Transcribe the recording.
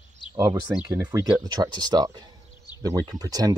I was thinking if we get the tractor stuck, then we can pretend